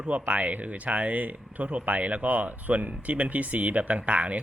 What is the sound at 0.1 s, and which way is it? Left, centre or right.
A man's voice, right.